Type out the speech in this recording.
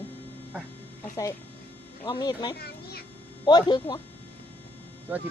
เอาใส่ เอามีดไหม โอ้ย ถืกหัว